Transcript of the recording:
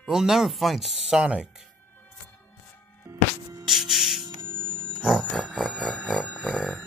We'll never find Sonic.